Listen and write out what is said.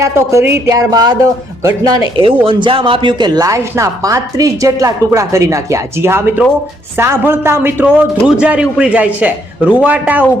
તો કરી, ત્યારબાદ ઘટનાને એવું અંજામ આપ્યું કે લાશના 35 જેટલા ટુકડા કરી નાખ્યા. જી હા મિત્રો, સાંભળતા મિત્રો ધ્રુજારી ઉપડી જાય છે, રૂવાટા.